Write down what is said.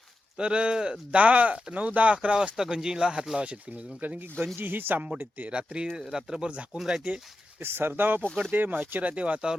तर 10, 9, 10, 11 वाजता गंजीला हात लावा शेतकरी मित्रांनो, कारण की गंजी ही चांबट येते, रात्रभर झाकून राहते, ते सरदावा पकडते, मॉइश्चर राहते वातावरण.